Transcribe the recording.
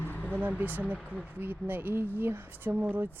Вона більше не квітне. І її в цьому році.